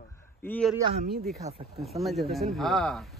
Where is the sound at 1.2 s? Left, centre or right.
Right.